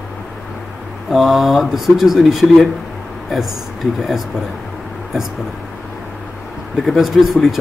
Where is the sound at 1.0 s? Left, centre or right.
Centre.